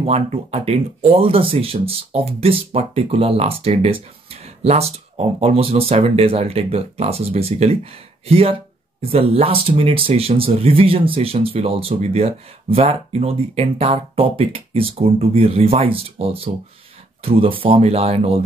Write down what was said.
Want to attend all the sessions of this particular last 10 days, last almost 7 days I'll take the classes basically. Here is the last minute sessions, revision sessions will also be there, where the entire topic is going to be revised also through the formula and all.